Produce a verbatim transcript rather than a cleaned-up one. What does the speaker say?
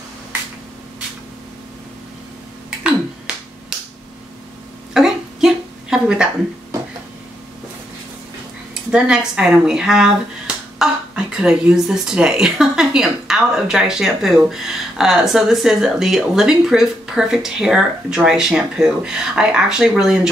Hmm. Okay, yeah, happy with that one. The next item we have, oh, I could have used this today. I am out of dry shampoo. Uh, so this is the Living Proof Perfect Hair Dry Shampoo. I actually really enjoy